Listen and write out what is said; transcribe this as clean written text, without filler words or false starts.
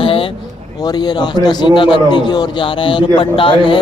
है और ये रास्ता सीधा गद्दी की ओर जा रहा है और पंडाल है।